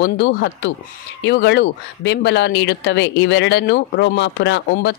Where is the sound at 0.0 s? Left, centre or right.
Left.